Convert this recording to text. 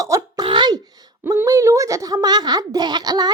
อดตาย มึงไม่รู้ว่าจะทำมาหาแดกอะไร